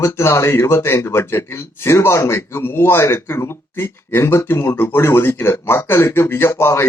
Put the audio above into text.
24-25 பட்ஜெட்டில் சிறுபான்மைக்கு 3183 கோடி ஒதுக்கினர். மக்களுக்கு வியப்பாக.